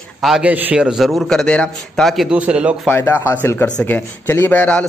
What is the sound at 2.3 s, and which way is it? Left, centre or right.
Speech, centre.